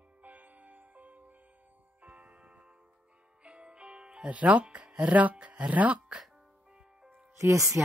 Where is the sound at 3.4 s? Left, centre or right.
Right.